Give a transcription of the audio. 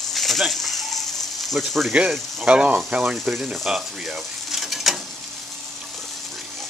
What do you think? Looks pretty good. Okay. How long? How long you put it in there for? 3 hours. Put it 3.